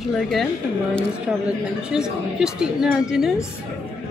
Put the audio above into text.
Again from Riney's Travel Adventures, just eating our dinners.